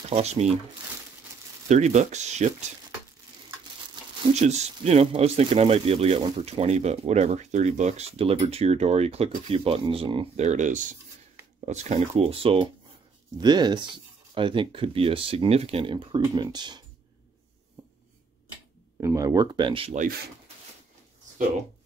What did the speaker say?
Cost me 30 bucks shipped, which is, you know, I was thinking I might be able to get one for 20, but whatever, 30 bucks delivered to your door. You click a few buttons and there it is. That's kind of cool. So this, I think, could be a significant improvement in my workbench life. So